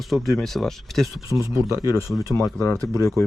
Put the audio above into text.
Stop düğmesi var. Vites topuzumuz burada. Görüyorsunuz, bütün markalar artık buraya koymuş.